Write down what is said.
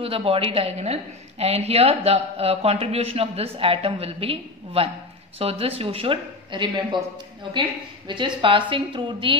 The body diagonal, and here the contribution of this atom will be 1. So this you should remember, okay, which is passing through the